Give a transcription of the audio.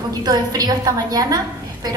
Un poquito de frío esta mañana, espero.